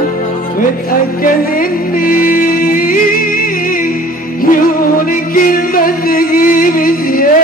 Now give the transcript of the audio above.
واتأكد إني يوني كلمة تجيب زيادة.